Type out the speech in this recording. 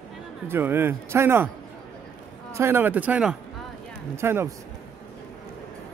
그죠? 예. China. China 같아, China. China 부스.